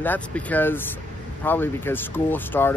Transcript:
And that's probably because school started.